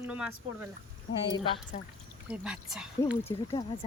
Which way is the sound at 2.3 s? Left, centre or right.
Centre.